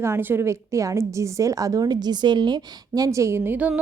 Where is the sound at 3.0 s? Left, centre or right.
Right.